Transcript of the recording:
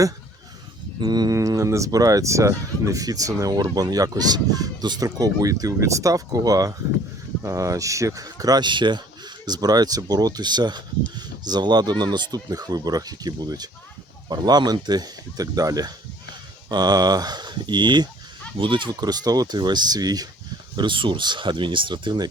Не збираються ні Фіцо, ні Орбан якось достроково йти у відставку, а ще краще збираються боротися за владу на наступних виборах, які будуть парламенти і так далі. І будуть використовувати весь свій ресурс адміністративний.